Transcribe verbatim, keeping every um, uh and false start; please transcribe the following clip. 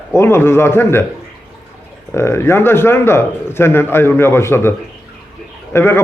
Olmadın zaten de. Ee, yandaşların da senden ayrılmaya başladı. Eve.